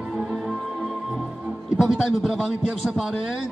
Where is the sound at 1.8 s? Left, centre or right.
Centre.